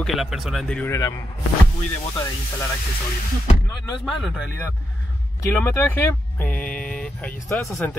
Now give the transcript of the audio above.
Que la persona anterior era muy, muy devota de instalar accesorios. No, no es malo en realidad. Kilometraje, ahí está, 60.